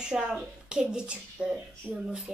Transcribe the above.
Şu an kedi çıktı Yunus.